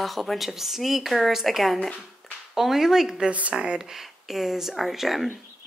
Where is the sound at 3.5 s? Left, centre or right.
Right.